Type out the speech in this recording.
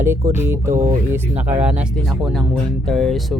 Balik ko dito is nakaranas din ako ng winter. So